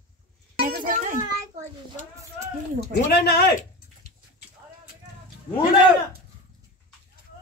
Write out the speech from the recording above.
हुँदैन है, हुँदैन।